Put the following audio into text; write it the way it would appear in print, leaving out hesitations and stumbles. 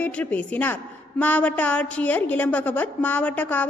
பேசினார். மாவட்ட ஆட்சியர் இளம்பகவத், மாவட்ட காவல்.